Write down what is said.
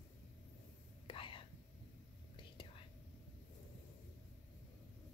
Gaia, what are you doing?